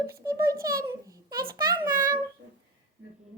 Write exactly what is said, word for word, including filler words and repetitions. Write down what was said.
Subskrybujcie nasz kanał.